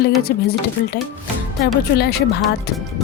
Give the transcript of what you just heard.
লেগেছে ভেজিটেবলটাই। তারপর চলে আসে ভাত।